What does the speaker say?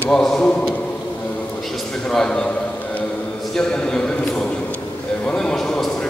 Два зруби шестигранні, з'єднані один з одним. Вони, можливо,